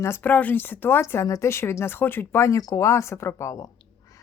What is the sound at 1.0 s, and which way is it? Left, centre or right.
Speech, left.